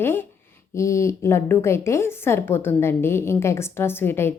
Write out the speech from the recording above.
ఈ లడ్డూకైతే సరిపోతుందండి. ఇంకా ఎక్స్ట్రా స్వీట్ అయితే.